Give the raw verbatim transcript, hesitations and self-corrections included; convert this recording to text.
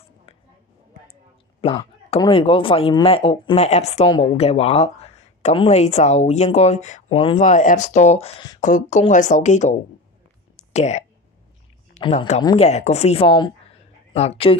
嗱，咁你如果發現 Mac Mac App Store 冇嘅話，咁你就應該揾翻去 App Store，佢公開喺手機度嘅。嗱，咁嘅個 Freeform，嗱最。